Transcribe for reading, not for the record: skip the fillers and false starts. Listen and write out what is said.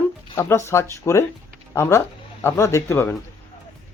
আপনারা সার্চ করে আপনারা দেখতে পাবেন।